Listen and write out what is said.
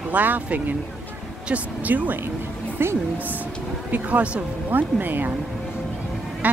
Laughing and just doing things because of one man.